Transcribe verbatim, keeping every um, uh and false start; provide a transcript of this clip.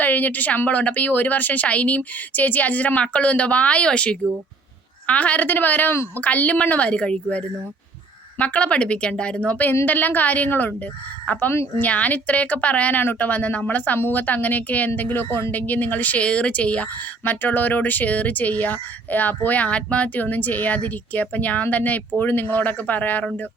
കഴിഞ്ഞിട്ട് ശമ്പളമുണ്ട്. അപ്പോൾ ഈ ഒരു വർഷം ഷൈനിയും ചേച്ചി അജിയുടെ മക്കളും എന്താ വായു ഭക്ഷിക്കുമോ? ആഹാരത്തിന് പകരം കല്ലും മണ്ണ് വാരി കഴിക്കുമായിരുന്നു. മക്കളെ പഠിപ്പിക്കണ്ടായിരുന്നു. അപ്പോൾ എന്തെല്ലാം കാര്യങ്ങളുണ്ട്. അപ്പം ഞാൻ ഇത്രയൊക്കെ പറയാനാണ് കേട്ടോ വന്നത്. നമ്മളെ സമൂഹത്ത് അങ്ങനെയൊക്കെ എന്തെങ്കിലുമൊക്കെ ഉണ്ടെങ്കിൽ നിങ്ങൾ ഷെയർ ചെയ്യുക, മറ്റുള്ളവരോട് ഷെയർ ചെയ്യുക, പോയി ആത്മഹത്യ ഒന്നും ചെയ്യാതിരിക്കുക. അപ്പം ഞാൻ തന്നെ എപ്പോഴും നിങ്ങളോടൊക്കെ പറയാറുണ്ട്.